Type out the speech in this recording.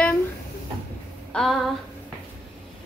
A.